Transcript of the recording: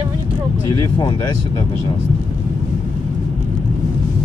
Его не трогаю. Телефон дай сюда, пожалуйста.